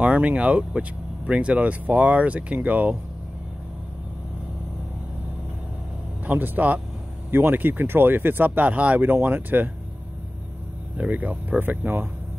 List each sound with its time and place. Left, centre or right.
0.0 s speech: right
6.2 s speech: right
11.0 s speech: right